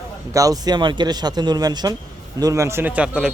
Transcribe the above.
গাউসিয়া মার্কেটের সাথে নূর ম্যানশন, নূর ম্যানশনের চারতলায়।